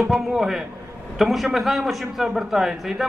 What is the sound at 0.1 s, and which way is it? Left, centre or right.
A man's voice, centre.